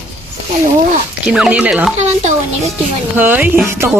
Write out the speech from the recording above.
ไม่รู้อ่ะ กินวันนี้เลยเหรอ ถ้ามันโตวันนี้ก็กินวันนี้ เฮ้ยโต